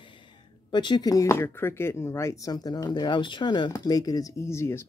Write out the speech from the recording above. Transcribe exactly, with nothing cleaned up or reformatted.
But you can use your Cricut and write something on there. I was trying to make it as easy as